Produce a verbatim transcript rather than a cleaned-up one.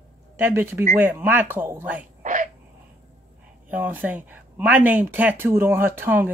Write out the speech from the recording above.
That bitch be wearing my clothes, like, you know what I'm saying? My name tattooed on her tongue.